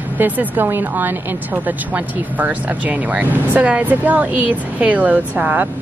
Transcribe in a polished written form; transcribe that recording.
This is going on until the 21st of January. So guys, if y'all eat Halotop,